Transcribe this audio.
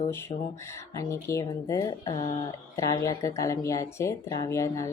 சந்தோஷம். அன்றைக்கே வந்து திராவியாவுக்கு கிளம்பியாச்சு. திராவியா நல்லா.